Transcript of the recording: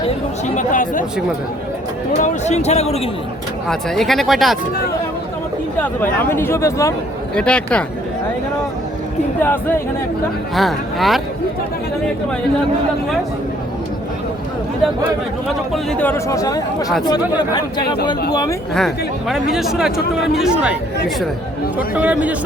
এরকম শিং মাথা আছে। শিং মাথা। মোটামুটি শিং ছাড়া গরু কিনবো। আচ্ছা, এখানে কয়টা আছে? আমার তিনটা আছে ভাই, আমি নিজেও বেচলাম। এটা একটা। হ্যাঁ, এখানে তিনটা আছে, এখানে একটা। হ্যাঁ, আর? এখানে একটা ভাই, এটা দুই দাঁত বয়স, দুই দাঁত বয়স ভাই, যোগাযোগ করলে নিতে পারবে, সমস্যা নেই। আমার সাথে যোগাযোগ করলে ভাই জায়গা বলে দেবো আমি। মানে নিজস্ব রায়, চট্টগ্রাম নিজস্ব রায়। নিশ্চয়। চট্টগ্রাম নিজস্ব।